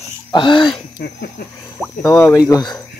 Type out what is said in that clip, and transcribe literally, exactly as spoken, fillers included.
Ay. No, amigos.